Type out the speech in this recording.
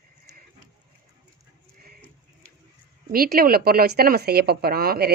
வீட்டில் உள்ள பொருளை வச்சு தான் நம்ம செய்ய போகிறோம். வேறு.